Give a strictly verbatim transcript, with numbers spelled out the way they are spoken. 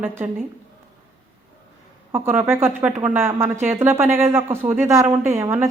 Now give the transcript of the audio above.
ఉండొచ్చండి. ఒక్క రూపాయి ఖర్చు పెట్టకుండా మన చేతిలో పనే కదా, ఒక్క సూది దారం ఉంటే ఏమన్నా.